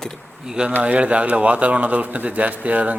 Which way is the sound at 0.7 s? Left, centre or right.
Right.